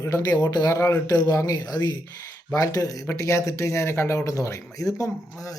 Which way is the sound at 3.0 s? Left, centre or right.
Left.